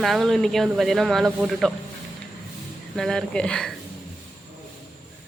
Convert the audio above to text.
நாங்களும் இன்றைக்கே வந்து பார்த்திங்கன்னா மாலை போட்டுட்டோம். நல்லாயிருக்கு.